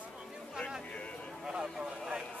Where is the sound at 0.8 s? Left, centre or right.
Left.